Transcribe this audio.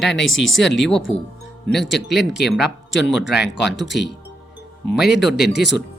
ได้ในสีเสื้อลิเวอร์พูลเนื่องจากเล่นเกมรับจนหมดแรงก่อนทุกที ไม่ได้โดดเด่นที่สุด